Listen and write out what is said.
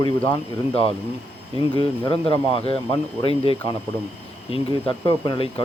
பொழிவுதான் இருந்தாலும் இங்கு நிரந்தரமாக மண் உறைந்தே காணப்படும். இங்கு தட்பவெப்பநிலை.